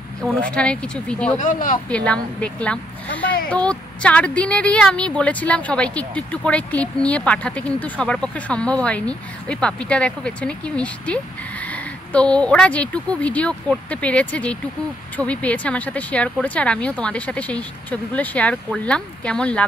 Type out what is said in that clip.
অনুষ্ঠানের কিছু ভিডিও পেলাম, দেখলাম। তো 4 দিনেরই আমি বলেছিলাম সবাইকে একটু একটু করে ক্লিপ নিয়ে পাঠাতে, কিন্তু সবার পক্ষে সম্ভব হয়নি। ওই পাপিটা দেখো পেছনে কি মিষ্টি। তো ওরা যেটুকু ভিডিও করতে পেরেছে, যেটুকু ছবি পেয়েছে আমার সাথে শেয়ার করেছে, আর আমিও তোমাদের সাথে সেই ছবিগুলো শেয়ার করলাম। কেমন লাগলো?